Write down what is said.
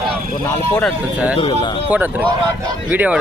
ஒரு நாலு ஃபோட்டோ எடுத்தேன் சார். ஃபோட்டோ எடுத்துருக்கேன், வீடியோ.